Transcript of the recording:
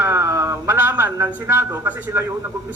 Malaman ng Senado kasi sila yung nag